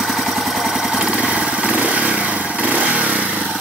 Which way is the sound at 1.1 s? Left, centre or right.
Right.